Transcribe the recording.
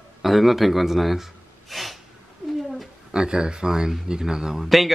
I think the pink one's nice. Yeah. Okay, fine. You can have that one. Thank you